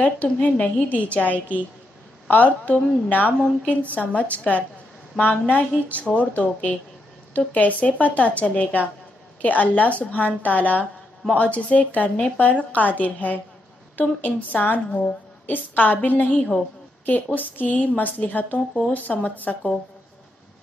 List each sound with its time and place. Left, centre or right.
0.0 s a woman's voice: left
3.3 s speech: centre
3.8 s a woman's voice: left
16.3 s speech: left
17.0 s a woman's voice: left